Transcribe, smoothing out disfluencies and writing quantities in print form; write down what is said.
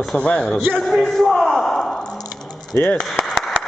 Głosowałem. Jest Wisła! Jest!